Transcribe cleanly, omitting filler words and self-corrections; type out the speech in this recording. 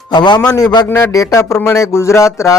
હવામાન વિભાગના ડેટા પ્રમાણે ગુજરાત,